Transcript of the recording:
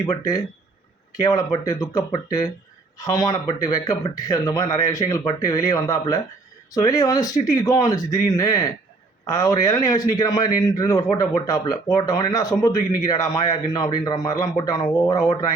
பட்டு, கேவலப்பட்டு, துக்கப்பட்டு, அவமானப்பட்டு, வெக்கப்பட்டு, அந்த மாதிரி நிறைய விஷயங்கள் பட்டு வெளியே வந்தாப்புல. ஸோ வெளியே வந்து சிட்டிக்கு கோவம் வந்துச்சு திடீர்னு. ஒரு இளநியை வச்சு நிற்கிற மாதிரி நின்றுட்டு இருந்து ஒரு ஃபோட்டோ போட்டாப்புல. போட்டவன் என்ன சொம்ப தூக்கி நிற்கிறாடா மாயாக்கு இன்னும் அப்படின்ற மாதிரிலாம் போட்டு அவனை ஓவராக ஓட்டுறாங்க.